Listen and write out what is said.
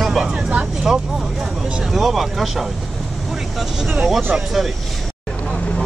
Labāk. Stop. Te labāk kašā viņa. Kur ir kaša? Otrā pusē arī.